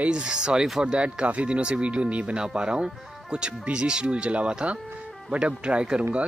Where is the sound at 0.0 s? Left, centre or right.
Centre.